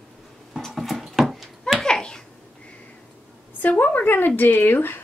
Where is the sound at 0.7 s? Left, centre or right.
Centre.